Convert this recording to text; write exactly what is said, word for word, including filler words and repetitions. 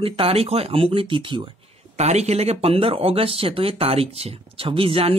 તારીખ હોય, અમુકની તિથિ હોય. તારીખ એટલે કે પંદર ઓગસ્ટ છે તો એ તારીખ છે, છવ્વીસ જાન્યુઆરી.